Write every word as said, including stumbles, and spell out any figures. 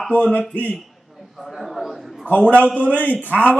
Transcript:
ખાતો નથી, ખવડાવતો નહીં, ખાવા.